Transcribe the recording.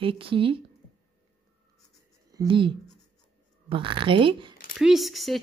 Équilibré, puisque c'est